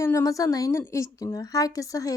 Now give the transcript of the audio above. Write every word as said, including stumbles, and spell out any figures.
Ramazan ayının ilk günü. Herkese hayırlı.